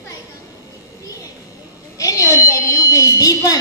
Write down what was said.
Then your value will be 1.